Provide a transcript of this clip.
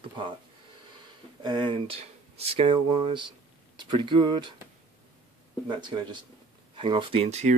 The part. And scale-wise, it's pretty good. And that's going to just hang off the interior.